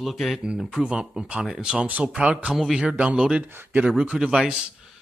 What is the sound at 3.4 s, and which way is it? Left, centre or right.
Speech, right.